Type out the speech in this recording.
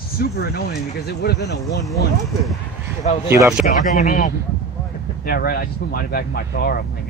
Super annoying because it would have been a 1-1 if I was He left. Going home. Yeah, right. I just put mine back in my car. I'm like,